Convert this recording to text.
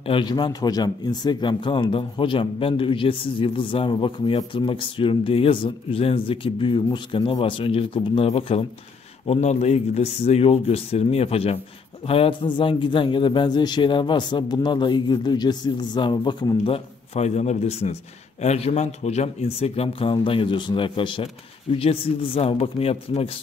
Ercüment Hocam Instagram kanalından hocam ben de ücretsiz yıldızname bakımı yaptırmak istiyorum diye yazın. Üzerinizdeki büyü, muska ne varsa öncelikle bunlara bakalım. Onlarla ilgili de size yol gösterimi yapacağım. Hayatınızdan giden ya da benzeri şeyler varsa bunlarla ilgili de ücretsiz yıldızname bakımında faydalanabilirsiniz. Ercüment Hocam Instagram kanalından yazıyorsunuz arkadaşlar. Ücretsiz yıldızname bakımı yaptırmak istiyorum.